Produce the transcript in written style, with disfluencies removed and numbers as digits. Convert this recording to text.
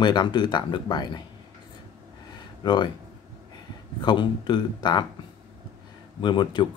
15 trừ 8 được 7 này. Rồi 0 trừ 8, 11 chục.